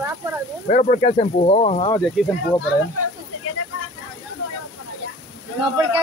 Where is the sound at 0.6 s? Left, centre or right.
Left.